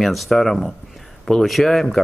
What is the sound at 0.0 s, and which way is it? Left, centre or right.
Speech, centre.